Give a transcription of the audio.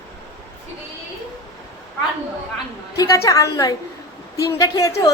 3। আর নয়, আর নয়। ঠিক আছে, আর নয়। তিনটে খেয়েছে।